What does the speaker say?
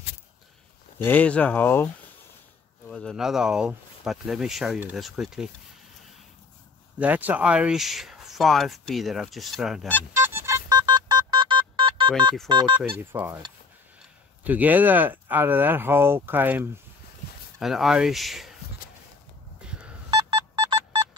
There's a hole. There was another hole, but let me show you this quickly. That's an Irish 5p that I've just thrown down. 24, 25. Together out of that hole came an Irish.